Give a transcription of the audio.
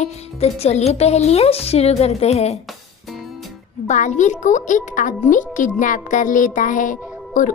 तो चलिए पहेलियाँ शुरू करते हैं। बालवीर को एक आदमी किडनैप कर लेता है और।